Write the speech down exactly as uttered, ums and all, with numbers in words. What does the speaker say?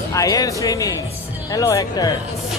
I am streaming. Hello, Hector.